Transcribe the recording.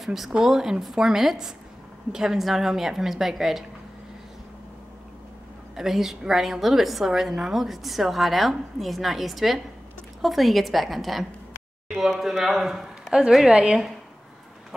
From school in 4 minutes. Kevin's not home yet from his bike ride. But he's riding a little bit slower than normal because it's so hot out. He's not used to it. Hopefully he gets back on time. Go up the mountain. I was worried about you.